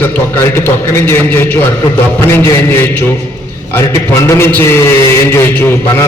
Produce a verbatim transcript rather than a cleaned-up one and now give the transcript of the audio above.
తొక్క, అరటి తొక్క నుంచి ఏం చేయొచ్చు, అరటి డొప్ప నుంచి ఏం చేయొచ్చు, అరటి పండు నుంచి ఏం చేయొచ్చు, బనానా.